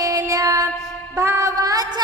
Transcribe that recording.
गेल्या भावाच्या.